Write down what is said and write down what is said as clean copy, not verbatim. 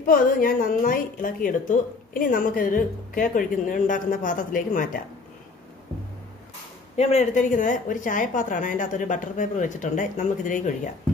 ഇപ്പോൾ അത് ഞാൻ നന്നായി ഇളക്കിയെടുത്തു. ഇനി നമുക്കിതൊരു കേക്ക് ഉണ്ടാക്കുന്ന പാത്രത്തിലേക്ക് മാറ്റാം. ഞാൻ ഇവിടെ എടുത്തിരിക്കുന്നത് ഒരു ചായപാത്രമാണ്. അതിന്റെ അകത്തൊരു ബട്ടർ പേപ്പർ വെച്ചിട്ടുണ്ട്. നമുക്കിതിലേക്ക് ഒഴിക്കാം.